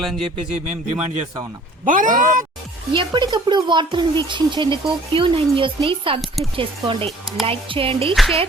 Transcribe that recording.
అని చెప్పేసి మేము డిమాండ్ చేస్తా ఉన్నాం. ఎప్పటికప్పుడు వార్తలను వీక్షించేందుకు Q9 news ని సబ్స్క్రైబ్ చేసుకోండి. లైక్ చేయండి, షేర్.